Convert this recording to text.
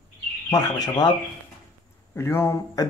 مرحبا شباب، اليوم.